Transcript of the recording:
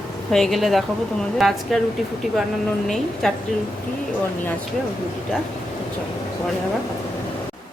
হয়ে গেলে দেখাবো তোমাদের। আজকে আর রুটি ফুটি বানানোর নেই, 4টে রুটি ও নিয়ে আসবে ওই রুটিটা। তো চলো পরে আবার কথা বলবো।